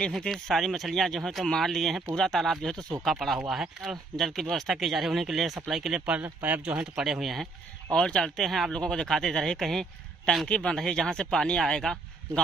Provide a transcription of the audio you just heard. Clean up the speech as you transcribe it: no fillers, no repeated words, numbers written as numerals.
सारी मछलियाँ जो है तो मार लिए हैं। पूरा तालाब जो है तो सूखा पड़ा हुआ है। जल की व्यवस्था की जा रही है, उन्हीं के लिए सप्लाई के लिए पाइप जो है तो पड़े हुए हैं। और चलते हैं, आप लोगों को दिखाते इधर ही कहीं टंकी बन रही है जहाँ से पानी आएगा।